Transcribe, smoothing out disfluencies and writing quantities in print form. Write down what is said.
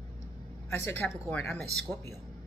I said Capricorn, I meant Scorpio.